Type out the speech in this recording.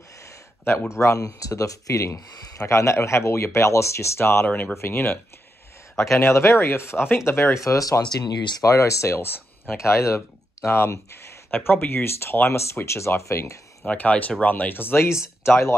that would run to the fitting. Okay, and that would have all your ballast, your starter, and everything in it. Okay, now I think the very first ones didn't use photocells. Okay, they probably used timer switches, I think, okay, to run these, because these daylight